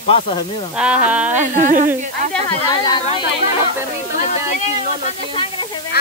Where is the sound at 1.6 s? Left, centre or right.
Right.